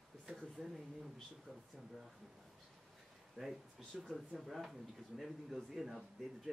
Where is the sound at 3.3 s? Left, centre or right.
Centre.